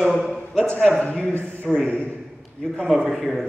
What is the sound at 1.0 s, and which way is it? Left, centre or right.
Speech, left.